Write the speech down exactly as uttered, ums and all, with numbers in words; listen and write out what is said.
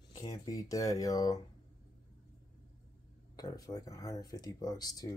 Can't beat that, y'all. Got it for like a hundred fifty bucks too.